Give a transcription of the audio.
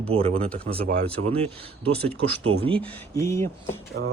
Вони так називаються. Вони досить коштовні і.